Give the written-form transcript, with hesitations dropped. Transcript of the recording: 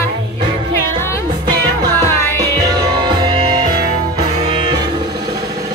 I can't understand why.